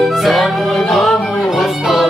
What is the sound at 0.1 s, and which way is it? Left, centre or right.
Music, centre.